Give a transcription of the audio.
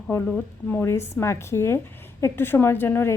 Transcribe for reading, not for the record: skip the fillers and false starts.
হলুদ, মরিচ মাখিয়ে একটু সময়ের জন্য।